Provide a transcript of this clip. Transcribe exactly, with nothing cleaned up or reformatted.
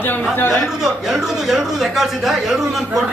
ಎಲ್ರದ್ದು ಎಲ್ರದ್ದು ಎಲ್ರದ್ದು records ಇದೆ. ಎಲ್ರು ನಾನು.